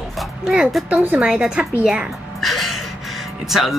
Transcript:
发。那两个洞是买的差别啊？你最好是。